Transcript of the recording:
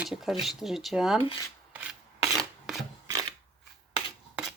Karıştıracağım.